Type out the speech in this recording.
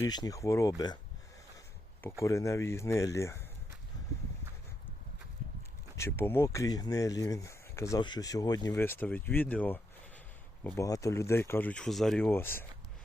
Горішні хвороби по кореневій гнилі чи по мокрій гнилі. Він казав, що сьогодні виставить відео, бо багато людей кажуть фузаріоз.